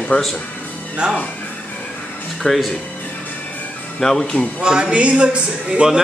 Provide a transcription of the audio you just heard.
Person. No. It's crazy. Now we can. Well, I mean, he looks. Well,